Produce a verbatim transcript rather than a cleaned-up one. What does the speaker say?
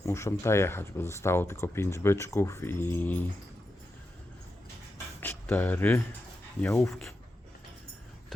Muszą te jechać, bo zostało tylko pięć byczków i cztery jałówki.